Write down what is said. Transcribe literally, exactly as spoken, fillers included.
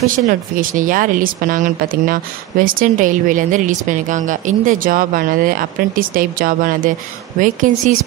Official notification யார் release பண்ணாங்கன்னு பார்த்தீங்கன்னா வெஸ்டர்ன் ரயில்வேலேருந்து ரிலீஸ் பண்ணியிருக்காங்க. இந்த ஜாப் ஆனது apprentice type job ஆனது. வேகன்சிஸ்.